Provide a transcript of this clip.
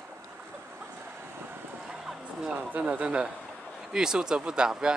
嗯，真的真的，欲速则不达，不要。